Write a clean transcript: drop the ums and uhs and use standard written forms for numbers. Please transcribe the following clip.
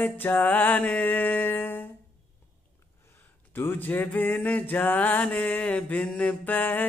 पहचाने, तुझे बिन जाने बिन।